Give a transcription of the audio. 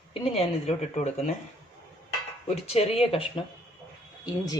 പിന്നെ ഞാൻ ഇതിലോട്ട് ഇട്ട് കൊടുക്കുന്നത് ഒരു ചെറിയ കഷ്ണം ഇഞ്ചി.